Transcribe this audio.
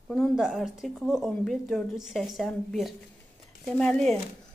Bunun da artikulu 11481. Deməli,